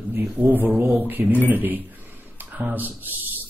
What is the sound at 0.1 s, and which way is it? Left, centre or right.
Speech, right.